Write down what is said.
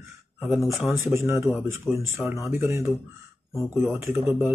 अगर नुकसान से बचना है तो आप इसको इंस्टॉल ना भी करें तो कोई और तरीका।